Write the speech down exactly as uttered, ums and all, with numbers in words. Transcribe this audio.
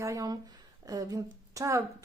Więc trzeba.